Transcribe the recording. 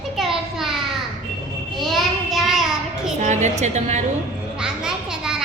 કૃષ્ણ એમ કહેવાય હરખી. સ્વાગત છે તમારું. સ્વાગત છે.